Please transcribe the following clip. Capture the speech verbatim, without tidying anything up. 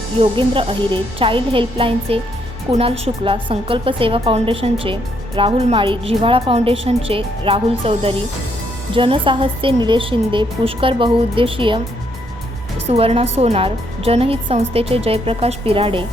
Yogendra Ahire, child हेल्पलाईनचे Kunal Shukla, संकल्प सेवा फाउंडेशनचे राहुल माळी, जिव्हाळा फाउंडेशनचे राहुल चौधरी, जनसाहसचे निलेश शिंदे, पुष्कर बहुउद्देशीय सुवर्णा सोनार, जनहित संस्थेचे जयप्रकाश पिराडे.